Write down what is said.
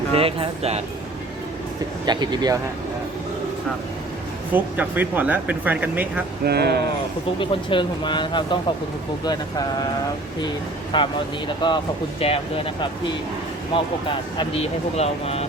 เค้กครับจาก KGBL ฮะ ครับ ฟุกจากฟีดพอร์ตและเป็นแฟนกันเมะครับ ก็คุณปุ๊กเป็นคนเชิญผมมานะครับ ต้องขอบคุณคุณปุ๊กด้วยนะครับ ที่พามาวันนี้แล้วก็ขอบคุณแจมด้วยนะครับ ที่มอบโอกาสอันดีให้พวกเรามา